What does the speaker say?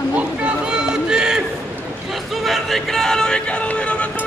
Odkazujú ti, že sú verní kráľovi Karolovi Robertovi.